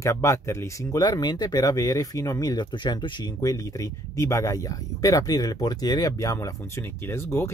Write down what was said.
Abbatterli singolarmente per avere fino a 1805 litri di bagagliaio. Per aprire le portiere abbiamo la funzione Keyless Go che